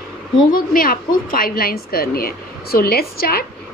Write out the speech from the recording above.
Homework में आपको 5 lines करनी है। So let's start.